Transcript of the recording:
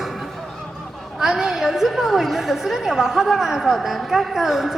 아니, 연습하고 있는데 수련이가 막 화장하면서 난 가까운.